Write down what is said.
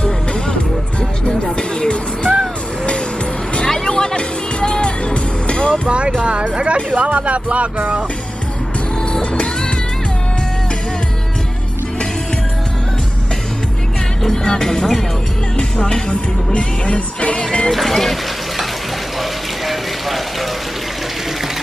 North towards Richmond Avenue. Now you wanna see it? Oh my God, I got you all on that vlog, girl. In half a mile, keep right onto Louisiana Street towards.